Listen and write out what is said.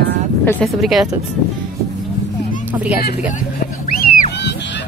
Com licença, obrigada a todos. Obrigada, obrigada.